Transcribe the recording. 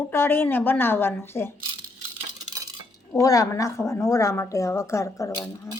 ઉટાડીને બનાવવાનું છે. ઓરામાં નાખવાનું, ઓરા માટે આ વઘાર કરવાનો. હા.